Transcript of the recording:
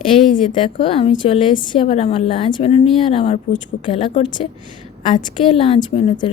এই যে দেখো, আমি চলে এসেছি আবার আমার লাঞ্চ মেনু নিয়ে, আর আমার পুচকু খেলা করছে। আজকে লাঞ্চ মেনুতে।